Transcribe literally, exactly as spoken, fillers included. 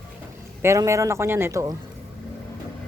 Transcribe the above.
Pero meron ako niyan, ito oh.